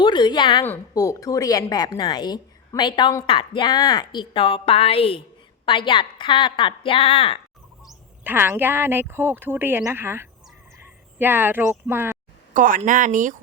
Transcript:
หรือยังปลูกทุเรียนแบบไหน ไม่ต้องตัดหญ้าอีกต่อไป ประหยัดค่าตัดหญ้า ถางหญ้าในโคกทุเรียนนะคะหญ้ารกมาก ก่อนหน้านี้